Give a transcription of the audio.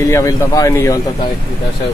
Viljavilta vainioilta tai mitä se.